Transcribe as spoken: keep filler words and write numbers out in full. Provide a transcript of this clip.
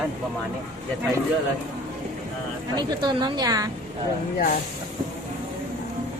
ประมาณนี้อย่าใส่เยอะเลย อันนี้คือเติมน้ำยา เรื่องน้ำยา